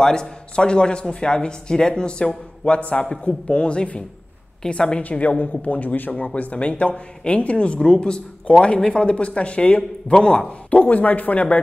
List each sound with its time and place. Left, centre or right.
0.0 s speech: centre
5.4 s speech: left
10.7 s speech: left